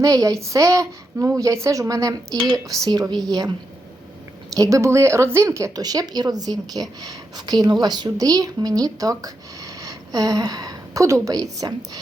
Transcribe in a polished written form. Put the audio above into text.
Яйце, ну, яйце ж у мене і в сирові є. Якби були родзинки, то ще б і родзинки вкинула сюди, мені так подобається.